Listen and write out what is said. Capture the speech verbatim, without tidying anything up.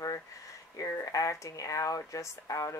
You're acting out just out